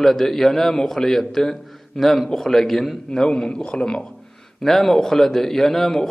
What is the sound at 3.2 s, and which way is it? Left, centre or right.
Speech, left.